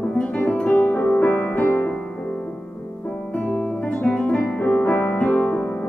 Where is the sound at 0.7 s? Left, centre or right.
Left.